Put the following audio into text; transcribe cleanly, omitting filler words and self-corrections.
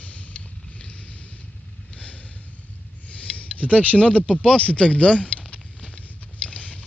Це так ще треба попасти так, да?